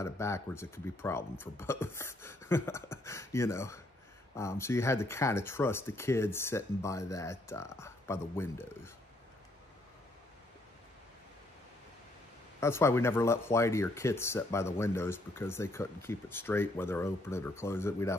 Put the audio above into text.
It backwards, it could be a problem for both, you know. So you had to kind of trust the kids sitting by that, by the windows. That's why we never let Whitey or Kits sit by the windows, because they couldn't keep it straight, whether open it or close it. We'd have